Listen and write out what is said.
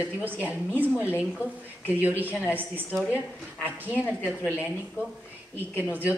Y al mismo elenco que dio origen a esta historia aquí en el Teatro Helénico y que nos dio.